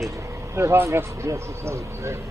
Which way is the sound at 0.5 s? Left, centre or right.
Right.